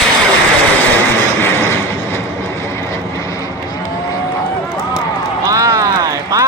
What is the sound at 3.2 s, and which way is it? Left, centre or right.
Vehicle, left.